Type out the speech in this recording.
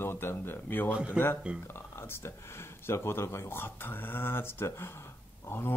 思ってんで見終わってね、ガーッつって、そしたら孝太郎君が「よかったね」っつって。